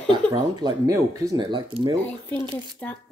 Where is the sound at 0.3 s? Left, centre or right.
Centre.